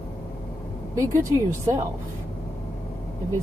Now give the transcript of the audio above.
Be good to yourself. If it's